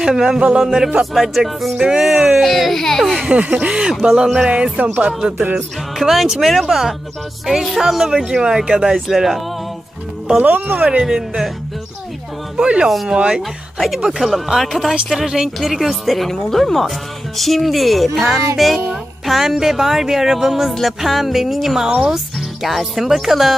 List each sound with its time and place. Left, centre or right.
0.0 s speech: centre
1.8 s speech: centre
3.3 s speech: right
5.9 s speech: centre
10.4 s speech: right; by 11.5 s centre
12.5 s speech: right
12.9 s speech: centre